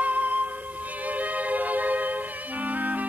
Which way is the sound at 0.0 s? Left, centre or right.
Right.